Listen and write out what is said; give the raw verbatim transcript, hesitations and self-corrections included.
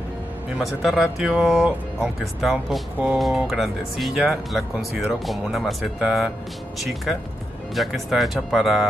Mi maceta ratio, aunque está un poco grandecilla, la considero como una maceta chica, ya que está hecha para